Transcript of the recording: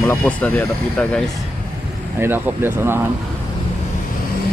Mulapos na diya dapita, guys. Ay dakop diya sa unahan.